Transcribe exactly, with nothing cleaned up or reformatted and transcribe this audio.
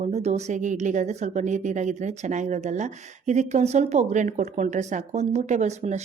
ದೋಸೆಗೆ ಇಡ್ಲಿಗಾದರೆ ಸ್ವಲ್ಪ ನೀರು ನೀರಾಗಿದ್ದರೆ ಚೆನ್ನಾಗಿರೋದಲ್ಲ. ಇದಕ್ಕೆ ಒಂದು ಸ್ವಲ್ಪ ಒಗ್ಗರಣೆ ಕೊಟ್ಕೊಂಡ್ರೆ ಸಾಕು. ಒಂದು ಮೂರು ಟೇಬಲ್ ಸ್ಪೂನಷ್ಟು.